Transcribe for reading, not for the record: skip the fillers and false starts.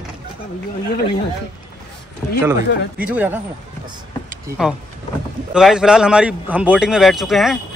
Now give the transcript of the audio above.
चलो भाई पीछे को जाना थोड़ा बस, ठीक है। तो गाइस फिलहाल हम बोटिंग में बैठ चुके हैं।